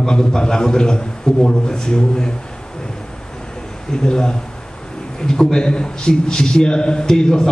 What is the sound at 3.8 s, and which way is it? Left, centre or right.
A man's voice, centre.